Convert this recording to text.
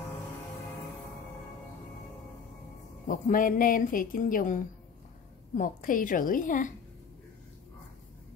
Bột mê nêm thì Trinh dùng 1,5 thìa ha.